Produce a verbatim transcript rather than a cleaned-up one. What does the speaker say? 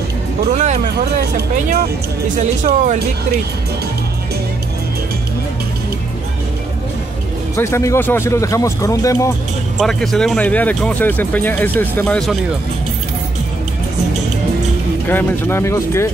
Por una de mejor desempeño y se le hizo el Big Three. Pues ahí está, amigos, ahora sí los dejamos con un demo para que se den una idea de cómo se desempeña este sistema de sonido. Cabe mencionar, amigos, que